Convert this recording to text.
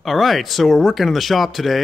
All right, so we're working in the shop today.